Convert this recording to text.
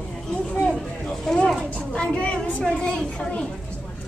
Ethan, come here. Andrea, Miss Ortega, come here.